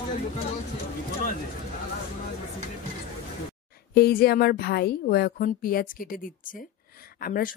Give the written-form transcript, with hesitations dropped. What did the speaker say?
এই যে আমার ভাই, ও এখন পেঁয়াজ কেটে দিচ্ছে। আমরা।